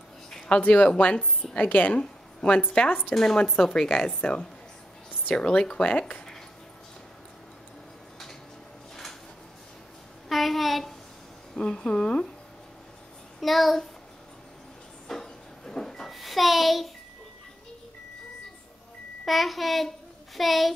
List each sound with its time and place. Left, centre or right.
0.5 s a woman's voice: left
1.6 s a woman's voice: left
10.2 s a sound: centre
11.5 s speech: centre
13.4 s a child's voice: centre
15.0 s a sound: centre
19.2 s a child's voice: centre